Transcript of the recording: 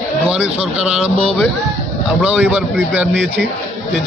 দুয়ারে সরকার আরম্ভ হবে। আমরাও এবার প্রিপেয়ার নিয়েছি যে।